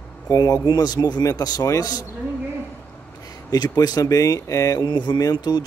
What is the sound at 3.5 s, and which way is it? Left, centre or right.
Speech, left.